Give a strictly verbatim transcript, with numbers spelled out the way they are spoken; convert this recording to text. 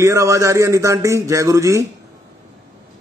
Clear आवाज आ रही है अनीता आंटी? जय गुरु जी।